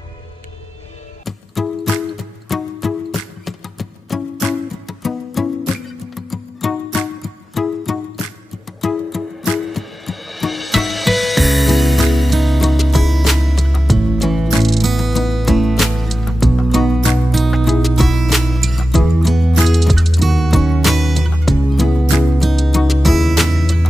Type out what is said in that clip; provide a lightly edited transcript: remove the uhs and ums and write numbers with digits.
(no speech)